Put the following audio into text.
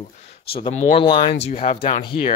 So the more lines you have down here,